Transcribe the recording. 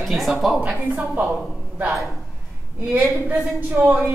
Aqui em São Paulo? Aqui em São Paulo, Dário. E ele presenteou.